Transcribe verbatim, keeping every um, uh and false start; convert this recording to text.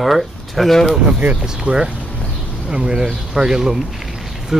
All right, hello, I'm here at the square. I'm gonna probably get a little food.